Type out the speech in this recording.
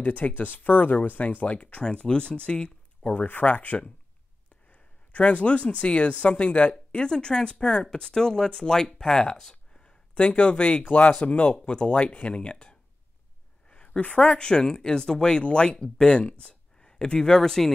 To take this further with things like translucency or refraction. Translucency is something that isn't transparent but still lets light pass. Think of a glass of milk with a light hitting it. Refraction is the way light bends. If you've ever seen